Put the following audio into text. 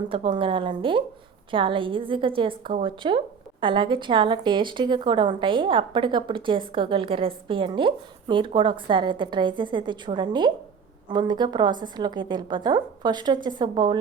పొంగనాలండి. చాలా ఈజీగా చేసుకోవచ్చు, అలాగే చాలా టేస్టీగా కూడా ఉంటాయి. అప్పటికప్పుడు చేసుకోగలిగే రెసిపీ అండి. మీరు కూడా ఒకసారి అయితే ట్రై చేసి అయితే చూడండి. ముందుగా ప్రాసెస్లోకి అయితే వెళ్ళిపోదాం. ఫస్ట్ వచ్చేసి బౌల్.